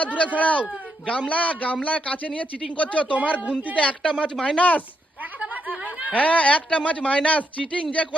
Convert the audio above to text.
দূরে সরাও। গামলা গামলা কাছে নিয়ে চিটিং করছো, তোমার গুনতিতে একটা মাছ মাইনাস। হ্যাঁ, একটা মাছ মাইনাস। চিটিং যে।